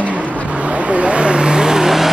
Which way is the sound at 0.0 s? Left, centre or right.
Right.